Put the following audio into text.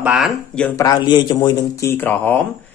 បានយើងប្រើលាយជាមួយនឹងជីក្រហម។